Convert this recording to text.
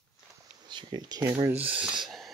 So you get cameras.